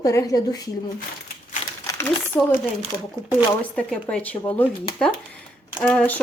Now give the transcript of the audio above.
Перегляду фільму. Із солоденького купила ось таке печиво Ловіта.